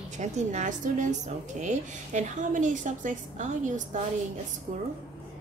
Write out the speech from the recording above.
29 students, okay. And how many subjects are you studying at school?